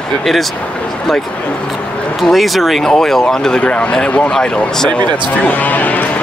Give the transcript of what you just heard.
It is like lasering oil onto the ground and it won't idle. So maybe that's fuel.